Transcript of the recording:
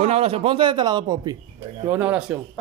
Una oración. Ponte de este lado, Popi. Una oración.